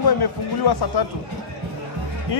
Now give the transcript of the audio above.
Imefunguliwa saa 3.